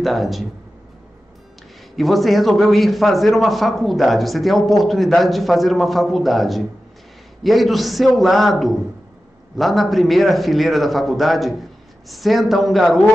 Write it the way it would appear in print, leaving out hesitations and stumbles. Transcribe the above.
Idade. E você resolveu ir fazer uma faculdade, você tem a oportunidade de fazer uma faculdade. E aí do seu lado, lá na primeira fileira da faculdade, senta um garoto.